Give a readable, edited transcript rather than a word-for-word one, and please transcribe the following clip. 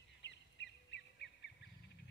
(no speech)